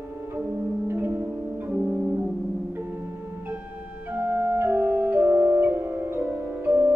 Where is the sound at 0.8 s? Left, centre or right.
Right.